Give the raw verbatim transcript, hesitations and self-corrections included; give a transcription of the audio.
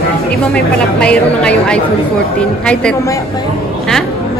Di ba may pala, mayroon na nga yung iPhone fourteen? Hi, Tet. Mamaya pa yan. Ha?